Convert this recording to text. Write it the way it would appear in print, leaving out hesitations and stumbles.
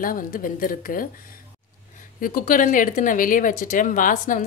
வந்து வெந்திருக்கு. இது குக்கர்லேருந்து எடுத்து நான் வெளியே வச்சுட்டேன். வாசனை வந்து